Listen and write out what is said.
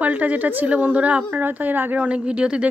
গোপালটা যেটা ছিল বন্ধুরা, আপনারা হয়তো এর আগের অনেক ভিডিওতে।